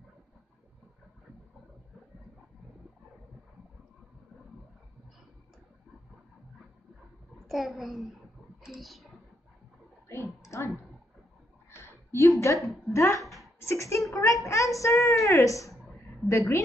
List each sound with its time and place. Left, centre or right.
7.4 s a child's voice: centre
10.4 s clicking: left
11.7 s a sound: left
12.9 s speech: left
13.6 s a sound: left
16.3 s a woman's voice: left